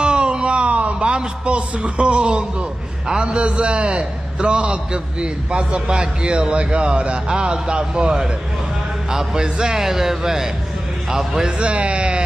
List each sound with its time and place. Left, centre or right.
0.0 s a sound: right
3.1 s speech: right
3.3 s a man's voice: right
7.2 s speech: right
9.1 s a man's voice: right
11.6 s speech: right